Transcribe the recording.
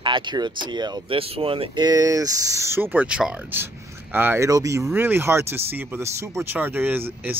Acura TL. This one is supercharged. It'll be really hard to see, but the supercharger is